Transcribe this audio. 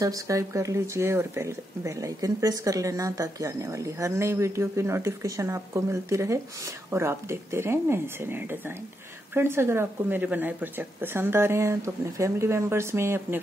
Subscribe कर लीजिए और bell icon press कर लेना ताकि आने वाली हर नई वीडियो की नोटिफिकेशन आपको मिलती रहे और आप देखते रहें नए से नए डिज़ाइन। फ्रेंड्स, अगर आपको मेरे बनाए प्रोजेक्ट पसंद आ रहे हैं तो अपने फैमिली मेम्बर्स में, अपने